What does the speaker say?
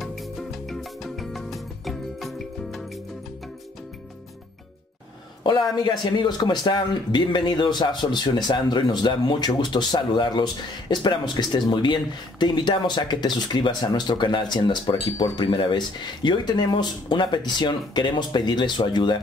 Hola amigas y amigos, ¿cómo están? Bienvenidos a Soluciones Android, nos da mucho gusto saludarlos. Esperamos que estés muy bien. Te invitamos a que te suscribas a nuestro canal si andas por aquí por primera vez. Y hoy tenemos una petición, queremos pedirle su ayuda.